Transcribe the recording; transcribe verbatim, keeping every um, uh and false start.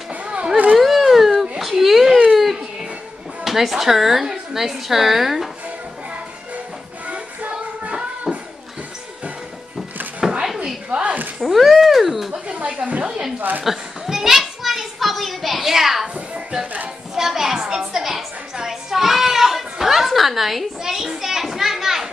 Woohoo! Cute. Nice turn. Nice turn. Riley Bucks. Woo! Looking like a million bucks. The next one is probably the best. Yeah, the best. The best. It's the best. I'm sorry. Stop. Well, that's not nice. Ready, set. That's not nice.